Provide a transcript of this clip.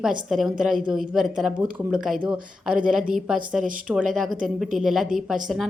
ಹಚ್ತಾರೆ. ಒಂಥರ ಇದು ಇದು ಬರುತ್ತಲ್ಲ ಬೂತ್ ಕುಂಬಳಕಾಯ್ದು, ಅದ್ರದ್ದೆಲ್ಲ ದೀಪ ಹಚ್ತಾರೆ. ಎಷ್ಟು ಒಳ್ಳೇದಾಗುತ್ತೆ ಅಂದ್ಬಿಟ್ಟು ಇಲ್ಲೆಲ್ಲ ದೀಪ ಹಚ್ತಾರೆ. ನಾನು.